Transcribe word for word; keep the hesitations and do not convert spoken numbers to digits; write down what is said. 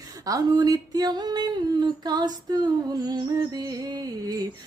అనునిత్యం నిన్ను కాస్తూ ఉన్నదే.